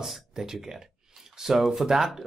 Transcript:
that you get. So for that,